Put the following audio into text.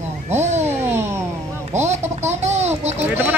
Oh, tepuk tangan buat Tepuk.